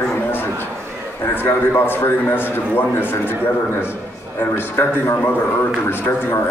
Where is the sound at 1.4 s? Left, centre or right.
Left.